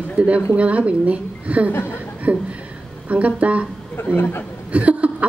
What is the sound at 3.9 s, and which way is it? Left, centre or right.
Speech, left.